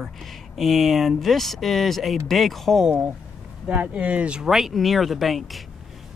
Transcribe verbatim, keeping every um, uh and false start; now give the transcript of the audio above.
And this is a big hole that is right near the bank.